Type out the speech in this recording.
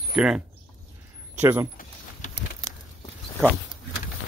Get in. Chisholm. Come.